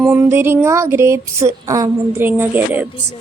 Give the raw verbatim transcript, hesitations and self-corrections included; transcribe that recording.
മുന്തിരിങ്ങ ഗ്രേപ്സ്. ആ, മുന്തിരിങ്ങ ഗ്രേപ്സ്.